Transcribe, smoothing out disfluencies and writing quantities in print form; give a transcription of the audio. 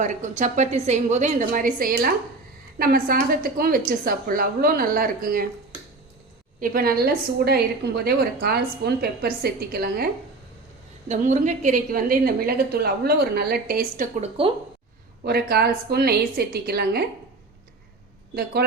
இருக்கும். சப்பாத்தி செய்யும்போதும் இந்த மாதிரி செய்யலாம். நம்ம சாதத்துக்கும் வச்சு சாப்பிட்லாம். அவ்வளோ நல்லா இருக்குங்க. இப்போ நல்லா சூடாக இருக்கும்போதே ஒரு 1/4 ஸ்பூன் பெப்பர் சேர்த்திக்கலாங்க. இந்த முருங்கைக்கீரைக்கு வந்து இந்த மிளகுத்தூள் அவ்வளோ ஒரு நல்ல டேஸ்ட்டை கொடுக்கும். ஒரு 1/4 ஸ்பூன் நெய் சேர்த்திக்கலாங்க. இந்த